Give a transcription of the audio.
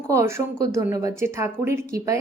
অসংখ্য ধন্যবাদ যে ঠাকুরের কৃপায়।